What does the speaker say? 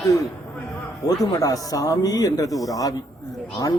போதுமடா சாமி என்றது ஒரு ஆவி.